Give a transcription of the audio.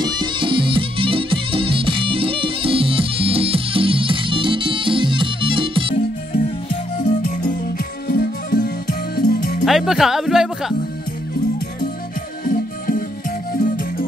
هەی بخە ئەبلوای بخە.